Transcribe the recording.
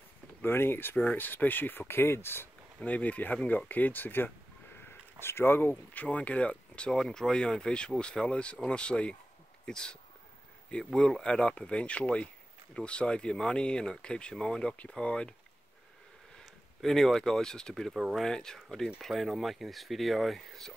Learning experience, especially for kids. And even if you haven't got kids, if you struggle, try and get outside and grow your own vegetables, fellas. Honestly, it will add up eventually. It'll save you money and it keeps your mind occupied. But anyway, guys, just a bit of a rant. I didn't plan on making this video. So